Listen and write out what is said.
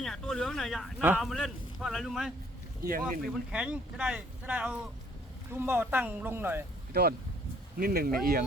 เนี่ยตัวเหลืองน่ะอย่าน่าเอามาเล่นเพราะอะไรรู้ไหม เอียงนิดหนึ่ง เพราะว่าปีกมันแข็งจะได้เอา ตุ้มเบ้าตั้งลงหน่อย พี่ต้น นิดหนึ่งเนี่ยเอียง